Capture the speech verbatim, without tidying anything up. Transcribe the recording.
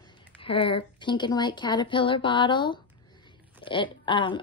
Her pink and white caterpillar bottle. It um,